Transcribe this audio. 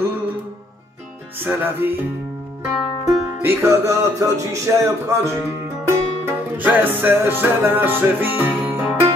C'est la vie. I kogo to dzisiaj obchodzi, że se, że la, że vi.